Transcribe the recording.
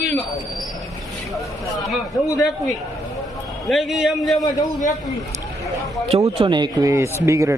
હા, 1421 લઈ ગઈ એમ જેમાં 1421. 1421 B grade.